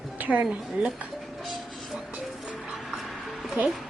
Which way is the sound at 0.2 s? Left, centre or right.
Right.